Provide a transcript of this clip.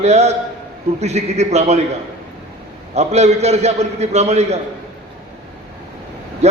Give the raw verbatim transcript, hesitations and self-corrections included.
आपल्या कृतीशी किती प्रामाणिक आहात, आपल्या विचाराशी आपण किती प्रामाणिक आहात.